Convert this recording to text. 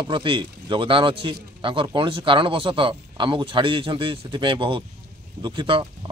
ପ୍ରତି ଯୋଗଦାନ ଅଛି। ତାଙ୍କର କୌଣସି କାରଣବଶତଃ ଆମକୁ ଛାଡ଼ି ଯାଇଛନ୍ତି, ସେଥିପାଇଁ ବହୁତ ଦୁଃଖିତ।